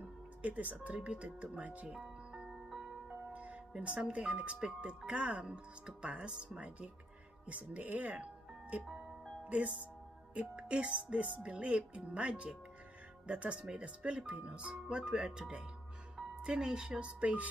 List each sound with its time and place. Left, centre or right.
0.4 s speech: right
1.9 s music: centre
3.1 s music: right
3.8 s speech: right